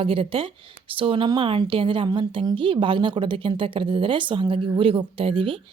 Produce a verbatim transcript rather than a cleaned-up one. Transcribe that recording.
ಆಗಿರುತ್ತೆ. ಸೊ ನಮ್ಮ ಆಂಟಿ ಅಂದರೆ ಅಮ್ಮನ ತಂಗಿ ಬಾಗ್ನ ಕೊಡೋದಕ್ಕೆ ಅಂತ ಕರೆದಿದ್ದಾರೆ. ಸೊ ಹಾಗಾಗಿ ಊರಿಗೆ ಹೋಗ್ತಾ ಇದ್ದೀವಿ.